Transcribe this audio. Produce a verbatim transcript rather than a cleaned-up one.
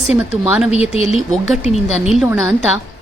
ಮತ್ತು ಮಾನವೀಯತೆಯಲ್ಲಿ ಒಗ್ಗಟ್ಟಿನಿಂದ ನಿಲ್ಲೋಣ ಅಂತ.